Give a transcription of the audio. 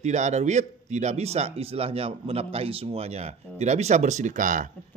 Tidak ada duit, tidak bisa istilahnya menafkahi semuanya. Tidak bisa bersedekah.